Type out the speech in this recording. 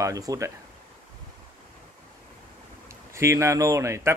Bao nhiêu phút đấy. Khi nano này tắt.